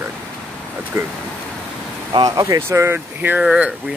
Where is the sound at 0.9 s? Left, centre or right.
Right.